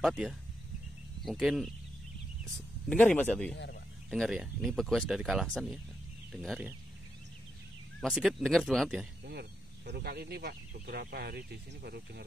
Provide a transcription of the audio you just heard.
Ya. Mungkin dengar ya Mas Jatuh ya? Dengar, Pak. Dengar ya. Ini beguas dari Kalasan ya. Dengar ya. Mas Sigit dengar banget ya. Dengar. Baru kali ini Pak, beberapa hari di sini baru dengar.